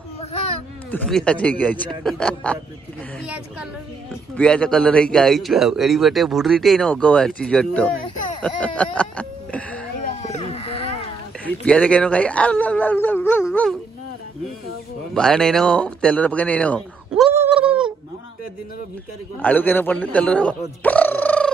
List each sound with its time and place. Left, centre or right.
0.9 s a man's voice: centre
4.1 s a man's voice: centre
8.4 s a sound: centre
10.0 s a sound: left
11.4 s speech: centre
15.1 s speech: centre
19.4 s a man's voice: centre